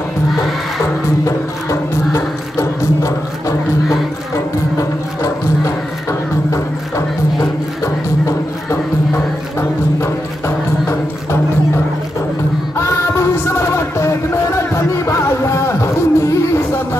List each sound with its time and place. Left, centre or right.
0.4 s music: centre
1.2 s music: left
7.8 s music: left
12.7 s music: left